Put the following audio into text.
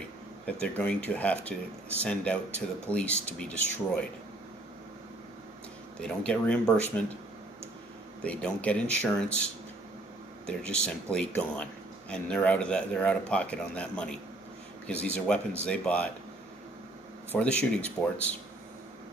That they're going to have to send out to the police to be destroyed. They don't get reimbursement. They don't get insurance. They're just simply gone. And they're out of pocket on that money, because these are weapons they bought for the shooting sports.